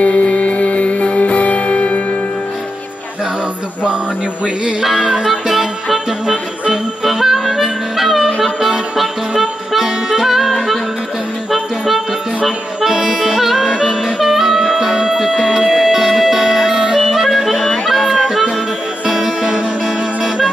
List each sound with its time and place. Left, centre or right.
0.0 s music: left
4.8 s music: centre
13.1 s music: centre